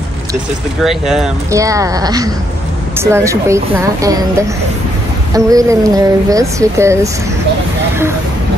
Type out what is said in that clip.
This is the Graham. Yeah. It's lunch break na and I'm really nervous because